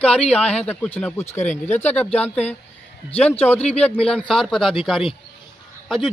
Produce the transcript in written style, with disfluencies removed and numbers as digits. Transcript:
अधिकारी आए हैं तो कुछ ना कुछ करेंगे। जैसा कि आप जानते हैं, जयंत चौधरी भी एक मिलनसार पदाधिकारी हैं। और जो।